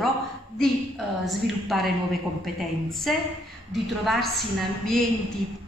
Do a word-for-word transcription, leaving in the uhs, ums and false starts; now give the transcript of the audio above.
Di eh, sviluppare nuove competenze, di trovarsi in ambienti.